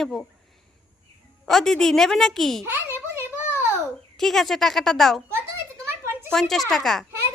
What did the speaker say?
নেবো। ও দিদি, নেবে নাকি? হ্যাঁ, নেবো নেবো। ঠিক আছে, টাকাটা দাও। কত হয়েছে তোমার? 50 টাকা। হ্যাঁ।